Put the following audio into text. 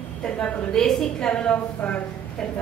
தெரிஞ்சா போதும். Basic level of தெரிஞ்சா.